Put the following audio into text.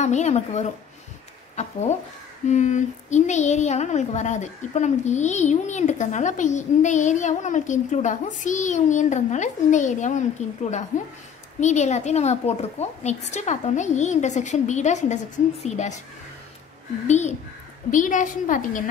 எல்லாமே நமக்கு வரும். அப்போது இந்த ஏரியாலாம் நம்மளுக்கு வராது. இப்போ நம்மளுக்கு ஏ யூனியன் இருக்கிறதுனால அப்போ இந்த ஏரியாவும் நம்மளுக்கு இன்க்ளூட் ஆகும். சி யூனியன்றதுனால இந்த ஏரியாவும் நமக்கு இன்க்ளூட் ஆகும். மீதி எல்லாத்தையும் நம்ம போட்டிருக்கோம். நெக்ஸ்ட்டு பார்த்தோம்னா A intersection B dash intersection C dash. B டேஷ்னு பார்த்தீங்கன்னா.